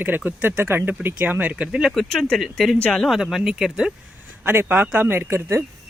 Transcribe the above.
இருக்கிற குற்றத்தை கண்டுபிடிக்காமல் இருக்கிறது, இல்லை குற்றம் தெரிஞ்சாலும் அதை மன்னிக்கிறது, அதை பார்க்காம இருக்கிறது.